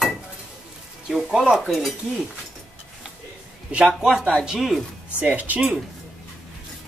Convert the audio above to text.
Que eu coloquei ele aqui, já cortadinho, certinho.